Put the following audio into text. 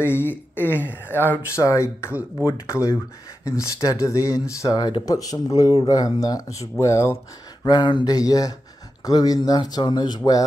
The outside wood glue instead of the inside. I put some glue around that as well, round here, gluing that on as well.